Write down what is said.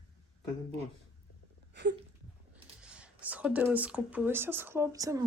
Та не бойся. Сходили, скупилися з хлопцем.